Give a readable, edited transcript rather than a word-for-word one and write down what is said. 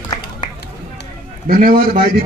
धन्यवाद भाई।